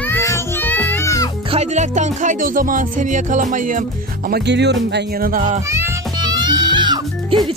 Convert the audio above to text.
Kaydıraktan kaydı o zaman seni yakalamayayım. Ama geliyorum ben yanına. Geleceğim.